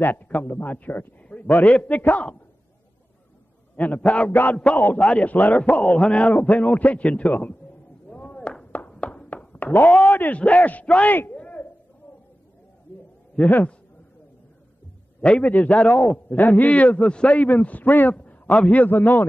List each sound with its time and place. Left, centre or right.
0.0 s a man's voice: left
3.7 s a man's voice: left
4.3 s a man's voice: left
4.9 s a man's voice: centre
5.6 s a man's voice: centre
8.1 s chop: centre
8.7 s a sound: centre
9.8 s a man's voice: centre
10.1 s a man's voice: left
11.0 s a sound: left
13.4 s a man's voice: left
15.4 s a man's voice: left
18.1 s a man's voice: centre
18.8 s a man's voice: left